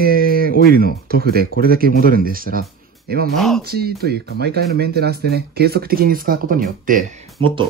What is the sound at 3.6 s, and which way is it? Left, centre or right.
Speech, right.